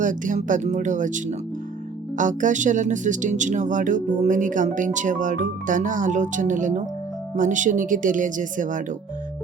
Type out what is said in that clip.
అధ్యాయం 13వ వచనం. ఆకాశాలను సృష్టించిన వాడు, భూమిని కంపించేవాడు, తన ఆలోచనలను మనుషునికి తెలియజేసేవాడు.